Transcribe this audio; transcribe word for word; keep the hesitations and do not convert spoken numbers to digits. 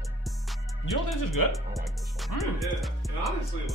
You don't think this is good? I don't like this one. Mm. Yeah, and honestly,